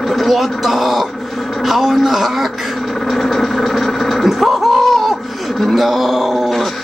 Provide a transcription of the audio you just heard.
What the? How in the heck? No! No!